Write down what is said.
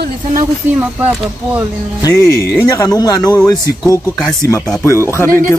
Pole sana khusima papa, pole. Enyakhana omwana wewe sikoko kasima papa wewe, okhabenge. Nende